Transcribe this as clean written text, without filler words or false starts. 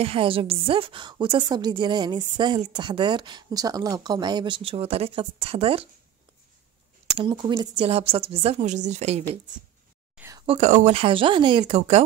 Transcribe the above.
حاجة بزاف، وتا الصابلي ديالها يعني ساهل التحضير. ان شاء الله بقاو معايا باش نشوفوا طريقه التحضير. المكونات ديالها بساط بزاف، موجودين في اي بيت. وكأول حاجة هنايا الكاوكاو.